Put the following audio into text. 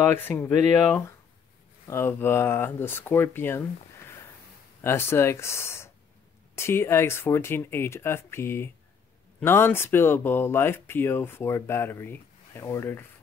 Unboxing video of the Scorpion SX TX14HFP non-spillable LiFePO4 battery I ordered.